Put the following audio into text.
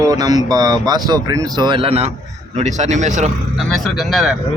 ನಮ್ಮ boss, friends ಎಲ್ಲನ. ನೋಡಿ ಸರ್, ನಿಮ್ಮ ಹೆಸರು? ನಮ್ಮ ಹೆಸರು ಗಂಗಾಧರ್.